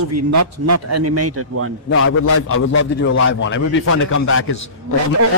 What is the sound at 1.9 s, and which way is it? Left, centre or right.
A man's voice, left.